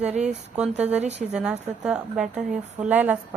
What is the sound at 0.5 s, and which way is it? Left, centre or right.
Speech, centre.